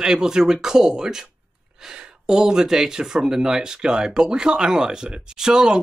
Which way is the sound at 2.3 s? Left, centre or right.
Centre.